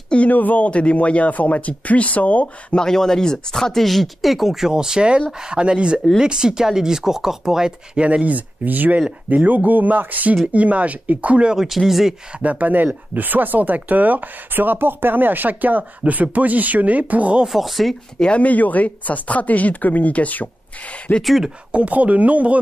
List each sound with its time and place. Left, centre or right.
0.3 s speech: left
0.7 s speech: left
2.7 s speech: centre
3.7 s speech: centre
4.6 s speech: centre
8.0 s speech: right
11.6 s speech: centre
12.4 s speech: right
17.5 s speech: centre
18.4 s speech: left
21.2 s speech: centre
21.7 s speech: right